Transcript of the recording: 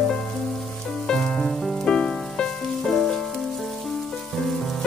(no speech)